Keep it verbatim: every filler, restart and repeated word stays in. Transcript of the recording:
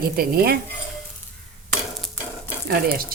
ತೆಗಿತೀನಿ ನೋಡಿ. ಎಷ್ಟು.